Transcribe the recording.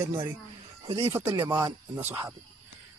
ആര്? ഹുദൈഫത്തുൽ യമാൻ എന്ന സ്വഹാബി.